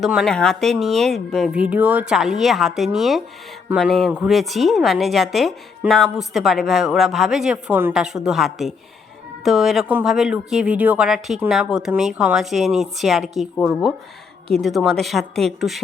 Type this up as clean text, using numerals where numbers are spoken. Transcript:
মানে হাতে নিয়ে ভিডিও চালিয়ে হাতে নিয়ে মানে ঘুরেছি, মানে যাতে না বুঝতে পারে, ওরা ভাবে যে ফোনটা শুধু হাতে। তো এরকমভাবে লুকিয়ে ভিডিও করা ঠিক না, প্রথমেই ক্ষমা চেয়ে নিচ্ছি, আর কি করব। কিন্তু তোমাদের সাথে একটু।